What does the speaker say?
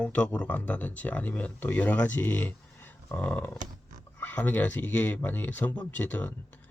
공덕으로 간다든지 아니면 또 여러 가지 하는 게 아니라서 이게 만약에 성범죄든.